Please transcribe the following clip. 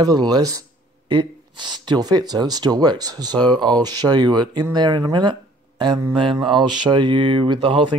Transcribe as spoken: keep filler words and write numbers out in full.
Nevertheless, it still fits and it still works. So I'll show you it in there in a minute, and then I'll show you with the whole thing.